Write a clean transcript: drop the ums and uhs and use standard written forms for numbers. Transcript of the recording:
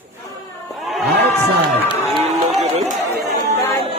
Outside.